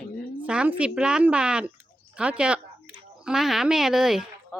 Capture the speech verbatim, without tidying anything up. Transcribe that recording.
สามสิบล้านบาท เขาจะมาหาแม่เลย